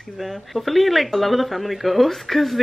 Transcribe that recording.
See them. Hopefully like a lot of the family goes, because